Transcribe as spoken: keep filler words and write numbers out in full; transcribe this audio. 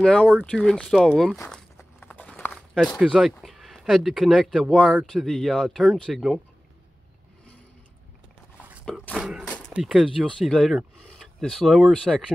An hour to install them. That's 'cause I had to connect a wire to the uh, turn signal, because you'll see later this lower section.